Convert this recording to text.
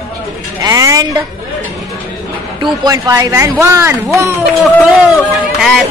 And 2.5 and 1. Whoa!